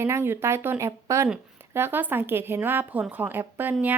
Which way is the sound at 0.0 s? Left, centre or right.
Right.